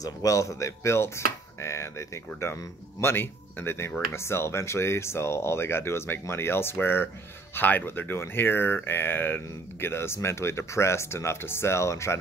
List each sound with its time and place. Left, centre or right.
0.0 s speech: left